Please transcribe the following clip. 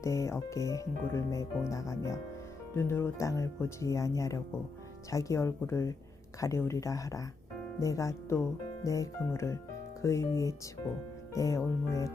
내 어깨에 행구를 메고 나가며 눈으로 땅을 보지 아니하려고 자기 얼굴을 가리우리라 하라. 내가 또 내 그물을 그의 위에 치고 내 올무에.